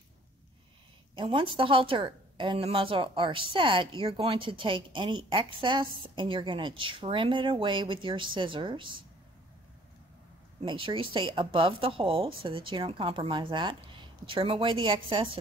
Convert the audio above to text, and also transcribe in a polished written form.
And once the halter and the muzzle are set, you're going to take any excess and you're going to trim it away with your scissors. Make sure you stay above the hole so that you don't compromise that. Trim away the excess.